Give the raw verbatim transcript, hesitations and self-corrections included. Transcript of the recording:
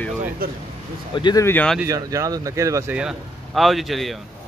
और जिधर भी जाना जी, जाना, जाना तो नक्के आह्ले पास्से ही है ना। आओ जी, चलिए। हून।